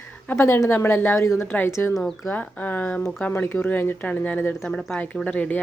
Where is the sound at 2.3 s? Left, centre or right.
Left.